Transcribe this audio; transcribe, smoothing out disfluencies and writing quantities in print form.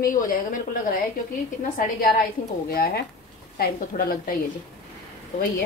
में ही हो जाएगा मेरे को लग रहा है, क्योंकि कितना 11:30 I think हो गया है, टाइम तो थोड़ा लगता ही है जी, तो वही है।